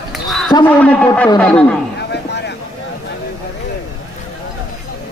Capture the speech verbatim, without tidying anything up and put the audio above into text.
సమయము పూర్తయినది.